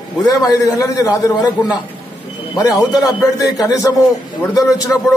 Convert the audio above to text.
ఉదయం 5 గంటల నుంచి రాత్రి వరకు ఉన్నా. మరి అవతల అభ్యర్థి కనీసము వరదలు వచ్చినప్పుడు.